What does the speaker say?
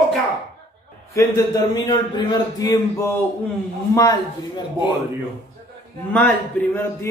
Boca. Gente, terminó el primer tiempo, un mal primer tiempo. Mal primer tiempo.